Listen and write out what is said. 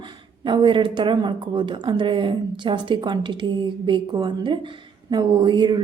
ನಾವು ಎರಡು ಥರ ಮಾಡ್ಕೋಬೋದು. ಅಂದರೆ ಜಾಸ್ತಿ ಕ್ವಾಂಟಿಟಿ ಬೇಕು ಅಂದರೆ ನಾವು ಈರುಳ್ಳಿ.